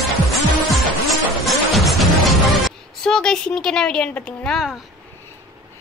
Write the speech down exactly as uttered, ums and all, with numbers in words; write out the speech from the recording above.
So guys, இன்றைக்கி என்ன வீடியோன்னு பார்த்தீங்கன்னா,